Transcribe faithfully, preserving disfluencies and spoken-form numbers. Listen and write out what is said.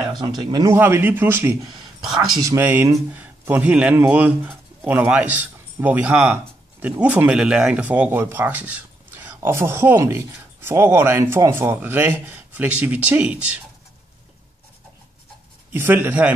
Og sådan ting. Men nu har vi lige pludselig praksis med inde på en helt anden måde undervejs, hvor vi har den uformelle læring, der foregår i praksis. Og forhåbentlig foregår der en form for refleksivitet i feltet her.